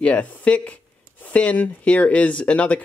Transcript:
Yeah, thick, thin. Here is another